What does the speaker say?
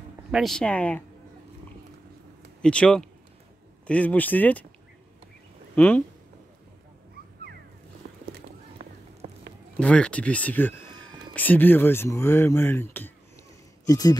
Большая. И чё? Ты здесь будешь сидеть? М? Давай я к себе возьму, маленький. И тебе.